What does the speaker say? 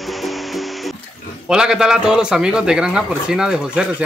Hola, ¿qué tal a todos los amigos de Granja Porcina de José?